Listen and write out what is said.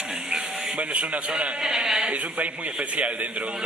Bueno, es una zona, es un país muy especial dentro de Europa.